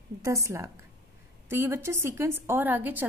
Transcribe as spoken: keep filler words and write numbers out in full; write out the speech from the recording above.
दस लाख। तो ये बच्चों सीक्वेंस और आगे चल।